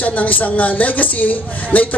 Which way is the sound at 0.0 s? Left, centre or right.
Left.